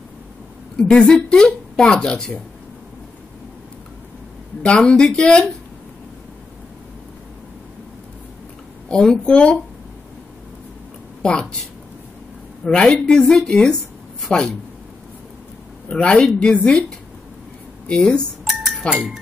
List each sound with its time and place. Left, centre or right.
1.1 s a woman's voice: centre
4.6 s a woman's voice: centre
8.8 s a woman's voice: centre
11.2 s a woman's voice: centre
12.6 s a woman's voice: centre
15.9 s a woman's voice: centre
17.8 s a woman's voice: centre
18.4 s music: centre